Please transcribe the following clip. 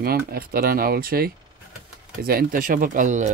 تمام، اخترنا أول شيء. إذا أنت شبك.